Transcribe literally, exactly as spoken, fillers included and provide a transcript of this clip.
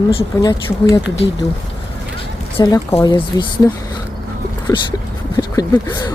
Не можу поняти, чого я туди йду. Це лякає, звісно. Боже, хоч би.